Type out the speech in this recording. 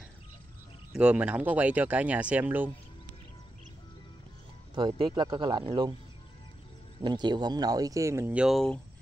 Rồi mình không có quay cho cả nhà xem luôn. Thời tiết là có lạnh luôn. Mình chịu không nổi cái mình vô.